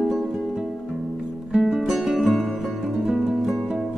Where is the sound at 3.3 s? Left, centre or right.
Centre.